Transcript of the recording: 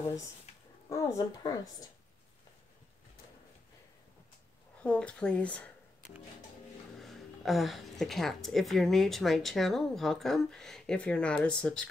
I was impressed. Hold, please. The cats. If you're new to my channel, welcome. If you're not a subscriber,